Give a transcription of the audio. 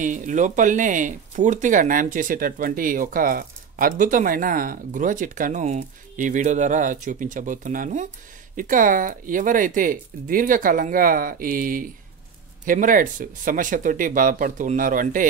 లోపలనే పూర్తిగా నయం చేసేటటువంటి ఒక అద్భుతమైన గృహ చిట్కాను ఈ వీడియో ద్వారా చూపించబోతున్నాను. ఇక ఎవరైతే దీర్ఘకాలంగా ఈ హెమరాయిడ్స్ సమస్యతోటి బాధపడుతూ ఉన్నారో, అంటే